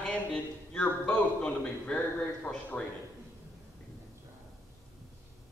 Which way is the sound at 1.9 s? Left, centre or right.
Left.